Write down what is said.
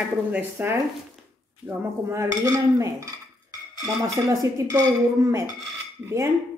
Cruz de sal, lo vamos a acomodar bien al medio. Vamos a hacerlo así tipo gourmet, ¿bien?